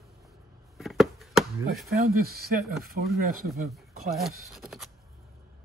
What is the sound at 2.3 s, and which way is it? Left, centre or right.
Speech, right.